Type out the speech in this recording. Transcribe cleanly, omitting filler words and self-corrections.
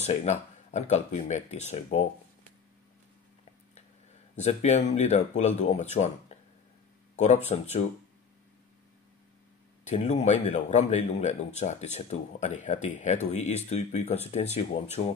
Seina an kalpui mek tih sawi bawk. ZPM leader Pu Lalduhoma chuan corruption chu thinlung mai ni lo, ram leilung leh nungcha tichhetu a ni, a ti. He thu hi East Tuipui constituency huam chhunga.